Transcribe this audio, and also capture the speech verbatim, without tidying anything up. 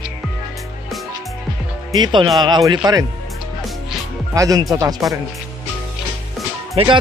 Dito, nakakahuli pa rin. Ah, dun sa taas pa rin. May